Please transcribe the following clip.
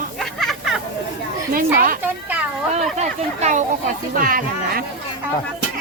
แม่นบ่ ใช้จนเก่า เออใส่จนเก่าก็ขอสิว่าน่ะนะ